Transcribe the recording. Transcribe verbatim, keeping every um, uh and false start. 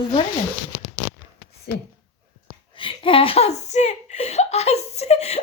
ঘরে গেছে সে। হ্যাঁ, আসছে আসছে।